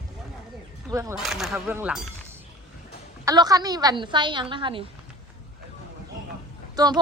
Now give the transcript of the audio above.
เบื้องหลังนะคะ เบื้องหลัง อันรถคันนี้บันไส้ยังนะคะนี่ ตัว